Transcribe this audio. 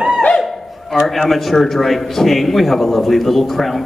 Our amateur drag king, we have a lovely little crown.